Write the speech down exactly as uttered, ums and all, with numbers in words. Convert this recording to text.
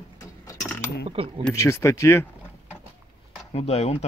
Сейчас покажу. Ой, И в чистоте. Ну да, и он там.